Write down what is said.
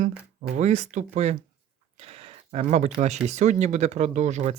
Виступи. Мабуть, вона ще й сьогодні буде продовжуватися.